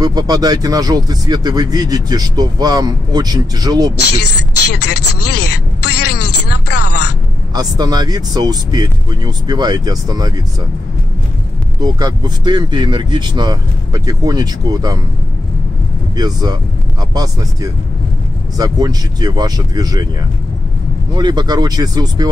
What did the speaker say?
Вы попадаете на желтый свет, и вы видите, что вам очень тяжело будет. Через четверть мили поверните направо. Остановиться успеть, вы не успеваете остановиться, то как бы в темпе энергично, потихонечку, там, без опасности закончите ваше движение. Ну, либо, короче, если успеваете.